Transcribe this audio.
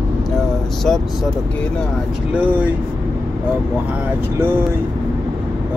សុទ្ធសុទ្ធគេណាឆ្លើយមហាឆ្លើយ។